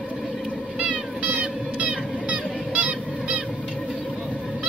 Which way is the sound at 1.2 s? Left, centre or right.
Right.